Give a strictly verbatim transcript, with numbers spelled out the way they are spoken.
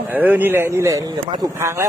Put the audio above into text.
เออ นี่แหละ นี่แหละ นี่แหละ มาถูกทางแล้ว.